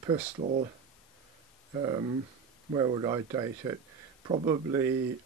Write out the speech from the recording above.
Pistol, where would I date it? Probably